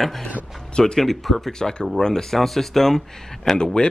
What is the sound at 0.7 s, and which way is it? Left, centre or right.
Speech, left.